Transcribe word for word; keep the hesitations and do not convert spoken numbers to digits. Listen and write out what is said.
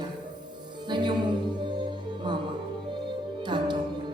На ньому мама, тато.